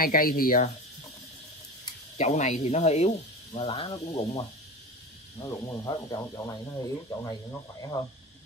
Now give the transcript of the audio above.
Hai cây thì chậu này thì nó hơi yếu mà lá nó cũng rụng rồi, nó rụng rồi hết. Chậu này nó hơi yếu, chậu này thì nó khỏe hơn.